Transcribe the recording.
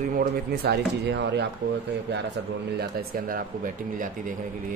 Remote में इतनी सारी चीज़ें हैं और ये आपको एक प्यारा सा ड्रोन मिल जाता है। इसके अंदर आपको बैटरी मिल जाती है देखने के लिए।